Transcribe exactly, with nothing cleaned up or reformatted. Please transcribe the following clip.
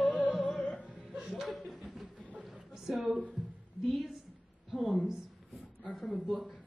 So these poems are from a book.